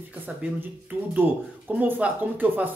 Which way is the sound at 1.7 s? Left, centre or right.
Right.